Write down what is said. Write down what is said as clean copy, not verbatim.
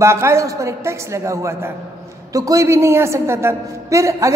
बाकायदा उस पर एक टैक्स लगा हुआ था, तो कोई भी नहीं आ सकता था। फिर अगर।